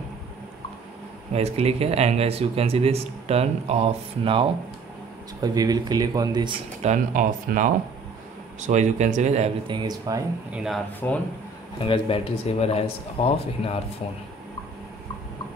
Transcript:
Guys, click here and guys, you can see this turn off now. So we will click on this turn off now. So as you can see guys, everything is fine in our phone, and guys, battery saver has off in our phone.